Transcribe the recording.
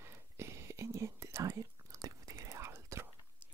E niente, dai, non devo dire altro.